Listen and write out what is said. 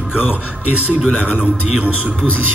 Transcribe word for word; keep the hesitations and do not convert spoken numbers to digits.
Corps essaie de la ralentir en se positionnant.